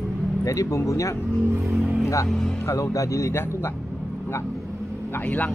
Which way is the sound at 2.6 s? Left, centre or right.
Left.